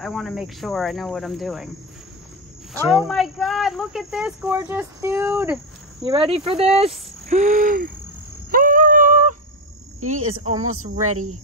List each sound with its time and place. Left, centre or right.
0.0 s speech: centre
2.8 s speech: centre
6.0 s speech: centre
8.5 s a sound: right
9.9 s speech: right